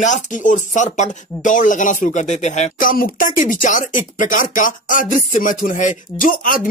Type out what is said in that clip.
विनाश की ओर सरपट दौड़ लगाना शुरू कर देते हैं। कामुकता के विचार एक प्रकार का अदृश्य मैथुन है जो आदमी।